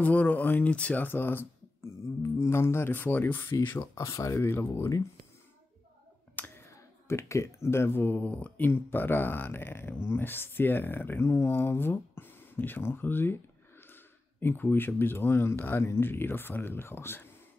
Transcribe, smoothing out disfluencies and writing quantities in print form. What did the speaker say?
Lavoro ho iniziato ad andare fuori ufficio a fare dei lavori perché devo imparare un mestiere nuovo, diciamo così, in cui c'è bisogno di andare in giro a fare delle cose.